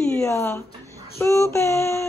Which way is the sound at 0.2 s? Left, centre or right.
Centre.